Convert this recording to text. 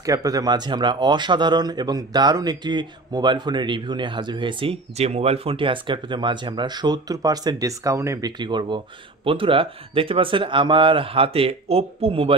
আজকে আপনাদের মাঝে আমরা অসাধারণ এবং দারুণ একটি মোবাইল ফোনের রিভিউ নিয়ে হাজির হয়েছি, যে মোবাইল ফোনটি আজকে আপনাদের মাঝে আমরা 70% ডিসকাউন্টে বিক্রি করব। বন্ধুরা, দেখতে পাচ্ছেন আমার হাতে ওপ্পো মোবাইল।